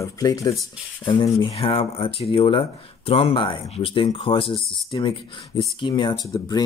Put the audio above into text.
Of platelets, and then we have arteriolar thrombi, which then causes systemic ischemia to the brain.